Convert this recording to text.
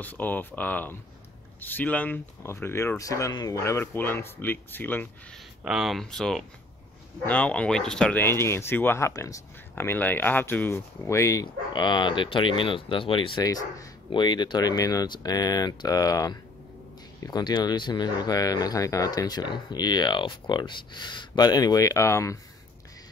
Of sealant, of radiator sealant, whatever coolant, leak sealant. So now I'm going to start the engine and see what happens. I mean, like, I have to wait the 30 minutes. That's what it says. Wait the 30 minutes, and if continue listening require mechanical attention. Yeah, of course. But anyway,